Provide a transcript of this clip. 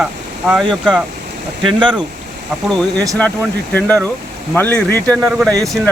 ఆ యొక్క టెండరు అప్పుడు వేసినటువంటి టెండరు మళ్ళీ రీటెండర్ కూడా వేసింది.